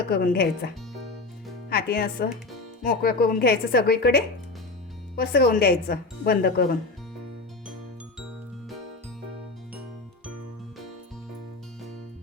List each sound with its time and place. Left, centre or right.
0.1 s speech: left